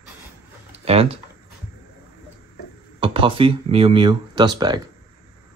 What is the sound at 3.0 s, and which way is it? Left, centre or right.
Speech, centre.